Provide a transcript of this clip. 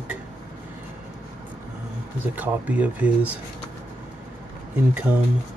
There's a copy of his income.